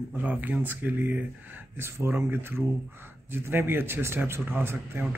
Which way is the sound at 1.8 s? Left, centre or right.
Right.